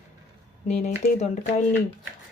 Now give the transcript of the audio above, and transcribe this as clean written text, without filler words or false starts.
నేనైతే ఈ దొండకాయల్ని